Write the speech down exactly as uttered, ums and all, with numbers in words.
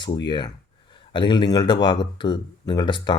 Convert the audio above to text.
അസൂയയാണ്. അല്ലെങ്കിൽ നിങ്ങളുടെ ഭാഗത്ത് നിങ്ങളുടെ സ്ഥാനം.